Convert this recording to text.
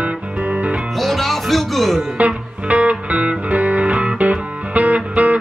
Lord, I feel good.